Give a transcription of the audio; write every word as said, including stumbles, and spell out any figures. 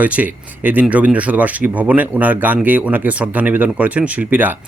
হয়েছে। এদিন রবীন্দ্র শতবার্ষিকী ভবনে ওনার গান গেয়ে ওনাকে শ্রদ্ধা নিবেদন করেছেন শিল্পীরা।